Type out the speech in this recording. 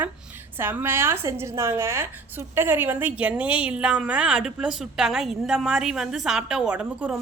செம்மையாக செஞ்சுருந்தாங்க. சுட்டகறி வந்து எண்ணெயே இல்லாமல் அடுப்பில் சுட்டாங்க. இந்த மாதிரி வந்து சாப்பிட்டா உடம்புக்கு ரொம்ப.